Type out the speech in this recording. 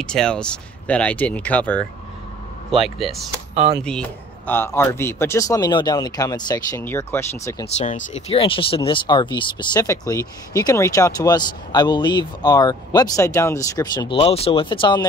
Details that I didn't cover like this on the RV. But just let me know down in the comment section your questions or concerns. If you're interested in this RV specifically, you can reach out to us. I will leave our website down in the description below. So if it's on there,